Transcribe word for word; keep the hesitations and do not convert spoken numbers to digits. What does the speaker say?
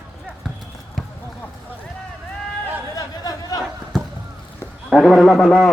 একেবারে লাফালাফ।